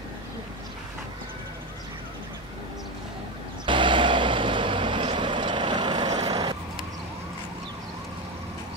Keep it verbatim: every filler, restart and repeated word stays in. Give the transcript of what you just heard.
(no speech)